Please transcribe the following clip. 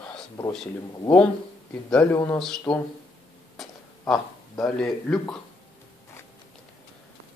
Сбросили мы лом. И далее у нас что? Далее люк.